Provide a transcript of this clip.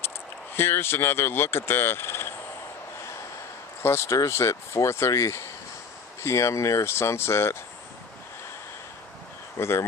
Here's another look at the clusters at 4:30 p.m. near sunset with our